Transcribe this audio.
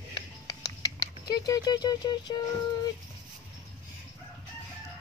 Cucu, cucu, cucu.